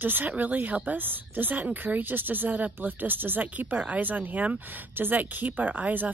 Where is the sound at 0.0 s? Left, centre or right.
Right.